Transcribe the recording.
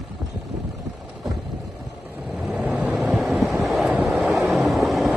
(no speech)